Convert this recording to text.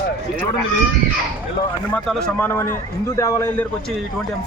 ఇది చూడండి, ఇలా అన్ని మతాలు సమానమని హిందూ దేవాలయాల దగ్గరకు వచ్చి ఇటువంటి.